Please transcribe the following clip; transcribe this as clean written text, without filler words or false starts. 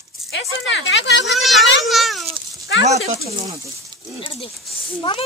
ଏ ସୁନା, କାହାକୁ ଆଉ ଭାତ? ହଁ, ତତେ ଲୁଣ ଦେ।